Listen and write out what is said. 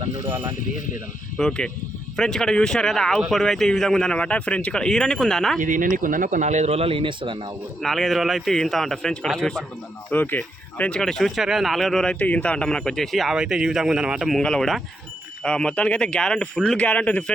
తన్నుడు అలాంటిది ఏది లేదన్న. ఓకే ఫ్రెండ్స్, ఇక్కడ చూసారు కదా, ఆవు పొడవు అయితే ఈ విధంగా ఉందన్నమాట. ఫ్రెండ్స్, ఇక్కడ ఈరానికి ఉందా? ఇది ఈయనకి ఉందన్న, ఒక 4-5 రోజులు ఈనేస్తుంది అన్న ఆవు కూడా. 4-5 రోజులు అయితే ఇంత అంట ఫ్రెండ్స్ ఇక్కడ చూసి. నాలుగే పండ్లు ఉందన్న ఆవు. ఓకే ఫ్రెండ్స్, ఇక్కడ చూసారు కదా, 4-5 రోజులు అయితే ఇంత అంట మనకు వచ్చేసి. ఆవు అయితే ఈ విధంగా ఉందన్నమాట. ముంగల కూడా మొత్తానికి అయితే guarantee, full guarantee ఉంది.